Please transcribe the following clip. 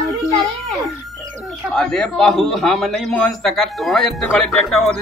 अरे बहू, हम नहीं मान सकत, कहाँ इतने बड़े ट्रैक्टर और।